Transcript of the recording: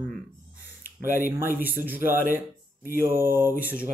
Magari mai visto giocare. Io ho visto giocare.